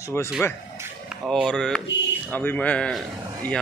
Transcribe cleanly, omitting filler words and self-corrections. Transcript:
सुबह सुबह। और अभी मैं यहाँ।